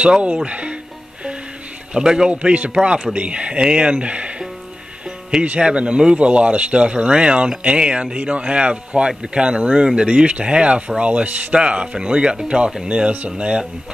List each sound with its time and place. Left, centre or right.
0.0 s a man's voice: right
2.0 s speech: centre
2.3 s a man's voice: right
5.4 s speech: right